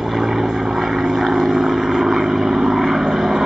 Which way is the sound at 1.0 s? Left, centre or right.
Centre.